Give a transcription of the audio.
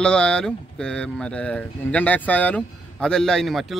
നല്ലതായാലും മറ്റേ income tax ആയാലും അതല്ല ഇനി മറ്റുള്ള.